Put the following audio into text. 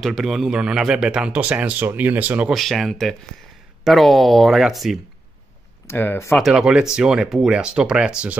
Il primo numero non avrebbe tanto senso, io ne sono cosciente, però ragazzi, fate la collezione pure a sto prezzo.